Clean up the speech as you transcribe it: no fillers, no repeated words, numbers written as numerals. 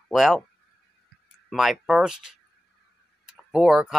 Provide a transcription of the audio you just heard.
Well, my first 4